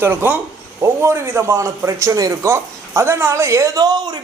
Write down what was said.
ஒவ்வொருத்தருக்கும் ஒவ்வொரு விதமான பிரச்சனை இருக்கும். அதனால் ஏதோ ஒரு